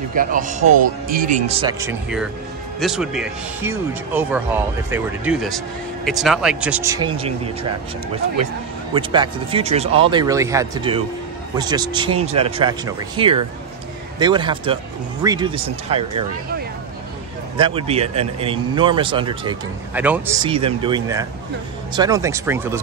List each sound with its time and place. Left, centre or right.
0.1 s speech: right
8.9 s speech: centre
17.6 s speech: centre